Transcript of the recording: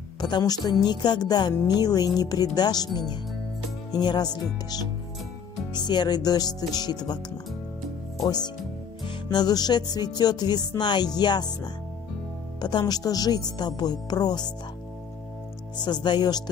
Потому что никогда, милый, не предашь меня и не разлюбишь. Серый дождь стучит в окно. Осень. На душе цветет весна, ясно, потому что жить с тобой просто. Создаешь ты.